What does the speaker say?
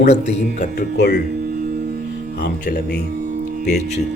மௌனத்தையும் கற்றுக்கொள். ஆம் செல்லமே, பேச்சு.